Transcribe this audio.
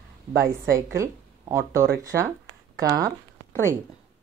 Bicycle, autorickshaw, car, train.